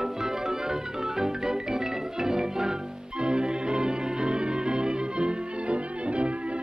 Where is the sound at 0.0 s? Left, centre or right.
Centre.